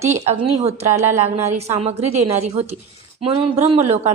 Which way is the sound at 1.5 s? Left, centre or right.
Right.